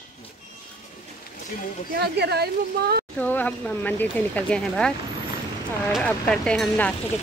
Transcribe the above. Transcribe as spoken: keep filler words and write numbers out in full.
क्या कह रहा है मम्मा? तो हम मंदिर से निकल गए हैं बाहर और अब करते हैं हम नाश्ते के।